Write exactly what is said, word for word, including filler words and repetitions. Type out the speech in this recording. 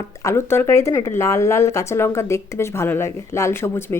আলুর তরকারিতে না একটু লাল লাল কাঁচা লঙ্কা দেখতে বেশ ভালো লাগে, লাল সবুজ।